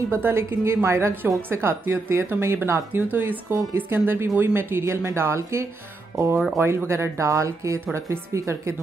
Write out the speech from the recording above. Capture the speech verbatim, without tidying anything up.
पता, लेकिन ये मायरा शौक से खाती होती है तो मैं ये बनाती हूँ। तो इसको इसके अंदर भी वही मटेरियल मैं डाल के और ऑयल वगैरह डाल के थोड़ा क्रिस्पी करके।